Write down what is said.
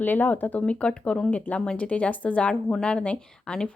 होता तो मी कट करून घेतला, म्हणजे ते जास्त जाड होणार नाही आणि.